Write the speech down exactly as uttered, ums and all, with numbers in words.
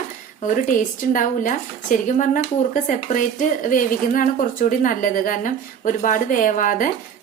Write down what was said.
ഒരു ടേസ്റ്റ് ഉണ്ടാവില്ല. ശരിക്കും പറഞ്ഞാൽ കൂർക്ക സെപ്പറേറ്റ് വേവിക്കുന്നതാണ് കുറച്ചുകൂടി നല്ലത്. കാരണം ഒരുപാട് വേവാതെ.